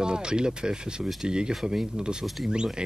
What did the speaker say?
Einer Trillerpfeife, so wie es die Jäger verwenden oder so, hast du immer nur